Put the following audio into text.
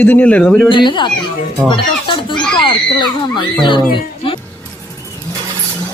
ഇത് തന്നെയല്ലായിരുന്നു പരിപാടി? രാത്രി ഇവിടെ തൊട്ടടുത്ത് ഒരു പാർക്കുള്ളത് നന്നായി.